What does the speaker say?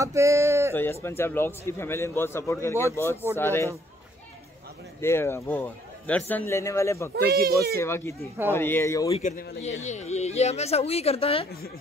पे तो यश पंचा ब्लॉग्स की फैमिली ने बहुत सपोर्ट करके बहुत सारे वो दर्शन लेने वाले भक्तों की बहुत सेवा की थी। हाँ। और ये वही करने वाला ये हमेशा वही करता है।